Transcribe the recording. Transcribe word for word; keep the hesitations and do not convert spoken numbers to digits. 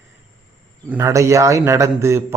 நடையாய் நடந்து.